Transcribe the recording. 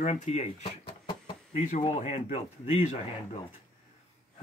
MTH. These are all hand-built. These are hand-built.